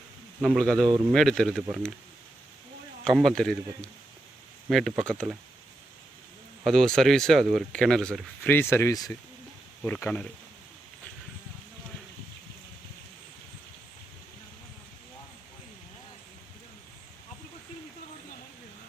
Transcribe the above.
நம்மளுக்கு அது ஒரு மேடு தெரியுது பாருங்கள், கம்பம் தெரியுது பாருங்கள் மேட்டு பக்கத்தில். அது ஒரு சர்வீஸு, அது ஒரு கிணறு sir, free service, ஒரு கிணறு.